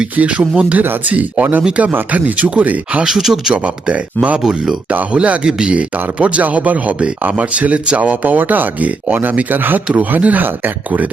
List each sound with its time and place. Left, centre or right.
0.2 s speech: right
1.1 s speech: right
3.1 s speech: centre
3.5 s speech: right
5.5 s speech: centre
5.7 s speech: right